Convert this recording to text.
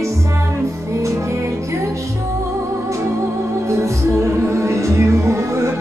Ça me fait quelque chose. If only you were.